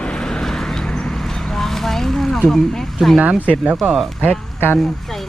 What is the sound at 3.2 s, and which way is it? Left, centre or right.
Speech, right.